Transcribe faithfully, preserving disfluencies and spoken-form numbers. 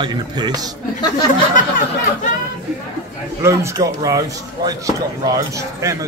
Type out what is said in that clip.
Taking the piss. Blue's got roast, White's got roast, Emma.